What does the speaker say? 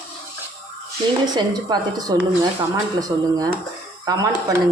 நீங்களும் செஞ்சு பார்த்துட்டு சொல்லுங்கள், கமெண்ட்டில் சொல்லுங்கள், கமெண்ட் பண்ணுங்கள்.